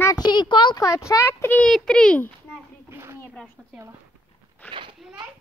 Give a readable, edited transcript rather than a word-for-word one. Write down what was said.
Znači, koliko je? 4-3. Ne, 3-3 nije prešlo cijelo.